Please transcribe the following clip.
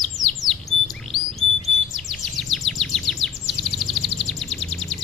(no speech)